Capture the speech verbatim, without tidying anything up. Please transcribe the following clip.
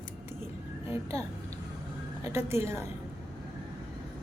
তিল, এটা এটা তিল নয়।